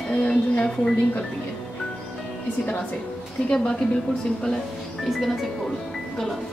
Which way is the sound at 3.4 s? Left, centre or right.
Left.